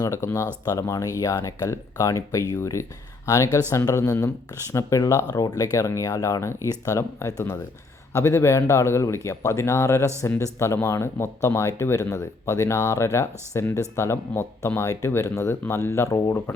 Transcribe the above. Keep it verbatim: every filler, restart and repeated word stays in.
കിടക്കുന്ന സ്ഥലമാണ് ഈ ആനക്കൽ കാണിപ്പയ്യൂർ. ആനക്കൽ സെൻറ്ററിൽ നിന്നും കൃഷ്ണപിള്ള റോഡിലേക്ക് ഇറങ്ങിയാലാണ് ഈ സ്ഥലം എത്തുന്നത്. അപ്പോൾ ഇത് വേണ്ട ആളുകൾ വിളിക്കുക. പതിനാറര സെൻറ്റ് സ്ഥലമാണ് മൊത്തമായിട്ട് വരുന്നത്. പതിനാറര സെൻറ്റ് സ്ഥലം മൊത്തമായിട്ട് വരുന്നത്. നല്ല റോഡ്.